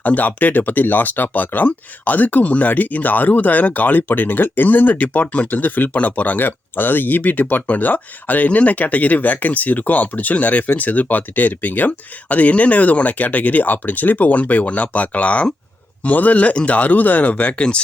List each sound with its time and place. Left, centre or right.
0.0 s speech: left